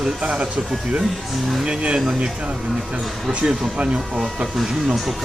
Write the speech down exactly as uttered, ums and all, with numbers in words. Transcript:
A co kupiłem? Nie, nie, no nie kawę, nie kawę. Poprosiłem tą panią o taką zimną.